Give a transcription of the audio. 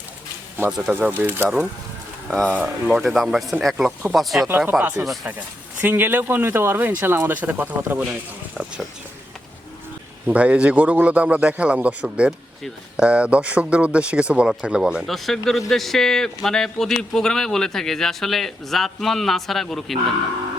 মাজাটা যাও বেশ দারুণ। লটে দাম রাখছেন 1,05,000 টাকা পার পিস। 1,05,000 টাকা। সিঙ্গেলেও কোন নিতে পারবে ইনশাল্লাহ, আমাদের সাথে কথাবার্তা বলে নিতে হবে। আচ্ছা আচ্ছা ভাই, এই যে গরুগুলো তো আমরা দেখালাম দর্শকদের, জি ভাই। দর্শকদের উদ্দেশ্যে কিছু বলার থাকলে বলেন। দর্শকদের উদ্দেশ্যে মানে প্রতি প্রোগ্রামে বলে থাকে যে আসলে জাতমান না ছাড়া গরু কিনবেন না।